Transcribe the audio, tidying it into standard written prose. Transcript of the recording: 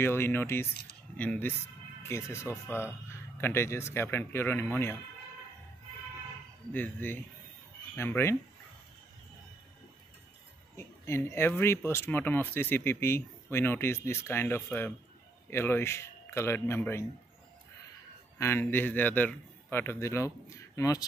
Really notice in these cases of contagious caprine pleuropneumonia. This is the membrane. In every postmortem of CCPP, we notice this kind of yellowish colored membrane. And this is the other part of the lobe. Most